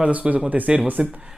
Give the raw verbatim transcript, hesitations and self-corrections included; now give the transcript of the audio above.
Faz as coisas acontecerem. Você